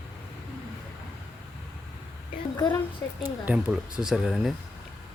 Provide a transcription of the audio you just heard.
Temple చూసారు కదండి.